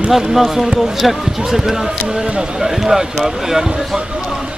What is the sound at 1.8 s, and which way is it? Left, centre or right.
Speech, centre.